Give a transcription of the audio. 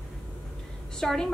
Starting